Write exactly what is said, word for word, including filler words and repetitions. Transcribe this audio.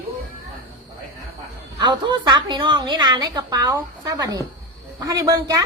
เอาโทรศัพท์ให้น้องนี่ล่ะในกระเป๋าซะบัดนี้ มาให้ได้เบิ่งจ้า